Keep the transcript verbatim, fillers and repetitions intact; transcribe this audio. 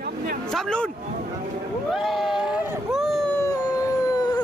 Samlun.